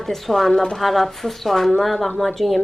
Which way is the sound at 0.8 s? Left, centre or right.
Centre.